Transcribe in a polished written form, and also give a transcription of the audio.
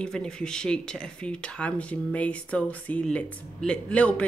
Even if you shaked it a few times, you may still see little